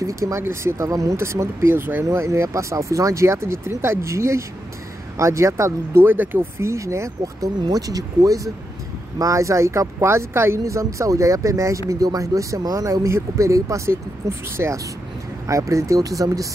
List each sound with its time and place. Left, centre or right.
0.0 s speech: right
0.8 s speech: right
2.0 s speech: right
15.4 s speech: right